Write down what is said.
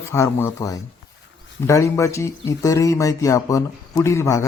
फार महत्त्व आहे. डाळिंबाची इतरही माहिती आपण पुढील भागात.